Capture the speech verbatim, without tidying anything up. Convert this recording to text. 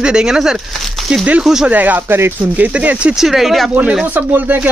दे देंगे ना सर कि दिल खुश हो जाएगा आपका रेट सुन के। इतनी अच्छी अच्छी वैरायटी आपको मिले। सब बोलते हैं कि।